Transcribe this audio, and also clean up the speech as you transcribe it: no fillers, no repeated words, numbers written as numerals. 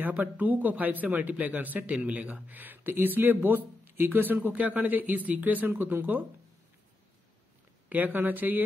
यहाँ पर 2 को 5 से मल्टीप्लाई करने से 10 मिलेगा। तो इसलिए बोथ इक्वेशन को क्या करना चाहिए, इस इक्वेशन को तुमको क्या करना चाहिए?